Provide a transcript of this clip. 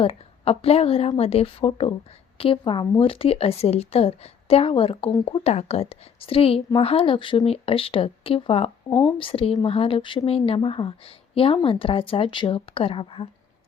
आपल्या घरामध्ये फोटो किंवा मूर्ती असेल तर त्यावर कुंकू टाकत श्री महालक्ष्मी अष्टक किंवा ओम श्री महालक्ष्मी नमः या मंत्राचा जप करावा.